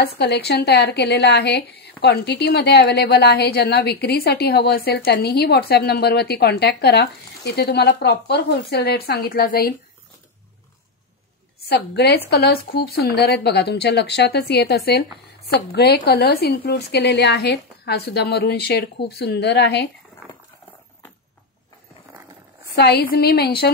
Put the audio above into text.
Collection तयार केलेलं आहे, क्वांटिटीमध्ये अवेलेबल आहे. ज्यांना विक्रीसाठी हवं असेल त्यांनीही व्हॉट्सअप नंबरवरती कॉन्टॅक्ट करा, तिथे तुम्हाला proper wholesale rate सांगितला जाईल. सगळेच कलर्स खूप सुंदर आहेत बघा, तुमच्या लक्षातच येत असेल, सगळे कलर्स इन्क्लूड केलेले आहेत. हा सुद्धा मरून शेड खूप सुंदर आहे. साईज मी मेन्शन.